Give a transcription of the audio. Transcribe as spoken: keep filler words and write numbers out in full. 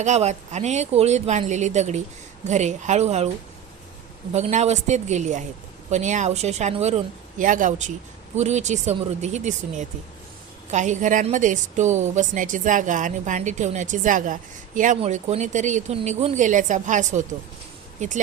गावात अनेक ओळीत बांधलेली दगडी घरे हळूहळू भग्नावस्थेत गेली आहेत, पण या अवशेषांवरून या गावची पूर्वीची समृद्धीही दिसून येते. काही घरांमध्ये स्टोव, बसण्याची जागा आणि भांडी ठेवण्याची जागा यामुळे कोणीतरी इथून निघून गेल्याचा भास होतो. इथल्या.